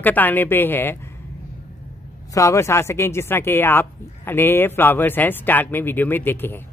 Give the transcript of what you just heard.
वक्त आने पे है फ्लावर्स आ सकें, जिस तरह के आप ने फ्लावर्स हैं स्टार्ट में वीडियो में देखे हैं।